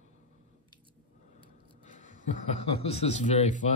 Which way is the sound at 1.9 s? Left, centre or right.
Left.